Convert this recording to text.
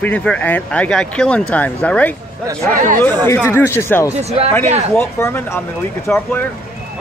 Feeding Fear, and I got Killing Time. Is that right? That's right. Introduce yourselves. My name is Walt Furman. I'm the lead guitar player.